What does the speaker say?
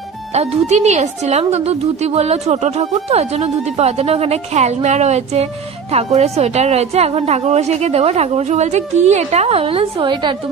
তা ধুতি নিয়ে এসেছিলাম, কিন্তু ধুতি বললো ছোট ঠাকুর তো, ওই জন্য ধুতি পাওয়া না। ওখানে খেলনা রয়েছে, ঠাকুরের সোয়েটার রয়েছে। এখন ঠাকুরমশাইকে দেবো, ঠাকুরমশাই বলছে কি এটা? আমি বললাম সোয়েটার। তুমি।